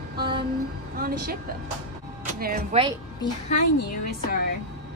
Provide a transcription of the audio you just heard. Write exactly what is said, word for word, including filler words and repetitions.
um, on the ship. Then right behind you is our